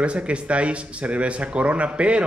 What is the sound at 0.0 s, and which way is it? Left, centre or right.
A woman's voice, right.